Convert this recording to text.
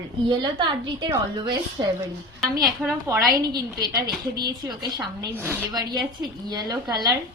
Yellow তো আদ্রিতের always favourite. আমি এখনো পরাইনি, কিন্তু এটা রেখে দিয়েছি ওকে, সামনে বিয়ে বাড়ি আছে, ইয়েলো কালার।